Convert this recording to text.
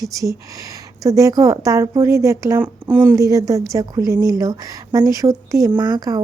এসেছি। তো দেখো তারপরেই দেখলাম মন্দিরের দরজা খুলে নিল। মানে সত্যি মা।